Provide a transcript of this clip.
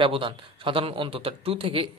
ব্যবধান সাধারণ অন্তর 2 থেকে।